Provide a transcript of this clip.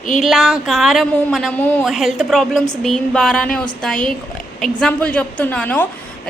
ఇలా కారము మనము హెల్త్ ప్రాబ్లమ్స్ దీని ద్వారానే వస్తాయి. ఎగ్జాంపుల్ చెప్తున్నాను.